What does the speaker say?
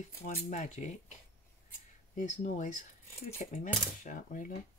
By magic, there's noise. Should have kept my mouth shut, really.